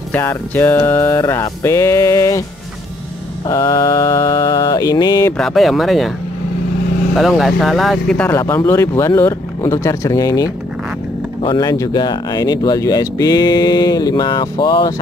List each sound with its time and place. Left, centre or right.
0.1 s speech: centre
3.4 s speech: centre
5.4 s speech: centre
7.2 s speech: centre